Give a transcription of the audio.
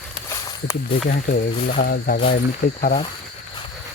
একটু দেখে হাঁটো, এগুলা জায়গা এমনিতেই খারাপ।